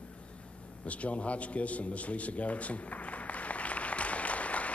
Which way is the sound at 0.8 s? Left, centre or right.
Left.